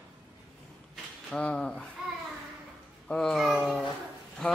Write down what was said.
हाँ।